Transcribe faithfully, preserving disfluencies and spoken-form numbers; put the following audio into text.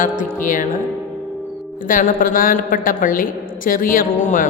പ്രാർത്ഥിക്കുകയാണ്. ഇതാണ് പ്രധാനപ്പെട്ട പള്ളി. ചെറിയ റൂമാണ്.